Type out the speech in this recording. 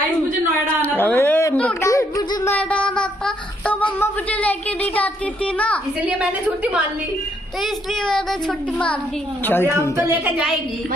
मुझे नोएडा आना था। अरे तो गाइस मुझे नोएडा आना था तो मम्मा मुझे लेके नहीं जाती थी ना, इसलिए मैंने छुट्टी मार ली। तो इसलिए मैंने छुट्टी मार दी। चल ठीक है। तो लेके जाएगी।